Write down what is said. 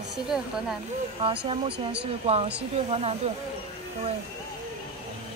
西对河南。好，现在目前是广西队河南队，各位。